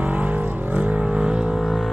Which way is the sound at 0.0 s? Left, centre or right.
Centre.